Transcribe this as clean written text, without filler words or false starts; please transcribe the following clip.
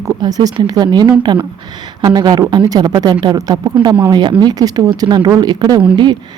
అసిస్టెంట్గా నేనుంటాను అన్నగారు అని చలపతి అంటారు. తప్పకుండా మామయ్య, మీకు ఇష్టం వచ్చిన రోజులు ఇక్కడే ఉండి.